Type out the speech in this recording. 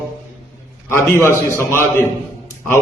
આદિવાસી સમાજે.